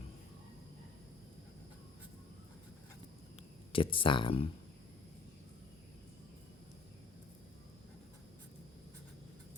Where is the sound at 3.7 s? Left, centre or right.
Left.